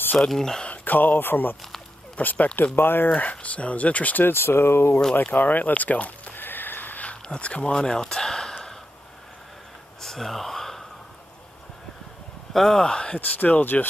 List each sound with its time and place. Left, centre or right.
0.3 s speech: centre
0.7 s speech: left
2.1 s speech: left
3.2 s speech: left
4.3 s speech: left
5.2 s speech: left
6.3 s a sound: left
7.2 s a sound: left
10.0 s a sound: centre
12.5 s speech: centre
13.2 s speech: left